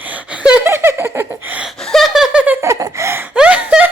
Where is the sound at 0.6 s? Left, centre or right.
Right.